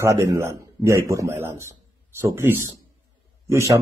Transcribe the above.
Grab any land. Me, I bought my lands. So please, hiyo shamba.